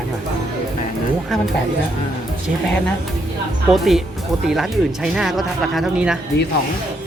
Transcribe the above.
โอ้5,800เลยนะ Japan นะปกติร้านอื่น China ก็ราคาเท่านี้นะ D2